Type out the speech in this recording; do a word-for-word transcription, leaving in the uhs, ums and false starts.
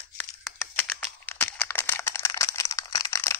(no speech)